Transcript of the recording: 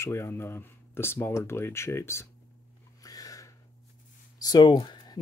On the smaller blade shapes. So